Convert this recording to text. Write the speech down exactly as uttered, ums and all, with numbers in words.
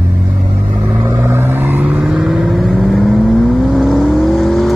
(no speech)